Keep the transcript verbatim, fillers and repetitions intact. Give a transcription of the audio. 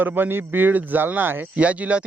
परभणी, बीड, जालना आहे. या जिल्ह्यातील.